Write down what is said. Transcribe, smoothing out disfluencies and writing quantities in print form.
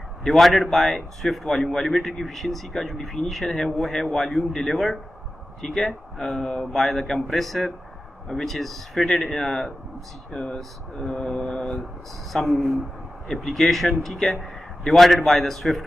Divided by swept volume. Volumetric efficiency का जो definition है, वो है वॉल्यूम डिलीवर्ड, ठीक है, by the compressor which is fitted in some application, ठीक है, divided by the swept.